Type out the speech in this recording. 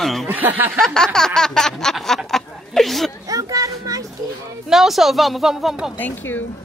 Não. Eu quero mais. Não, só vamos, vamos, vamos, vamos. Thank you.